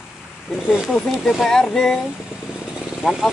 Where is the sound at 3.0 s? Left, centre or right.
Centre.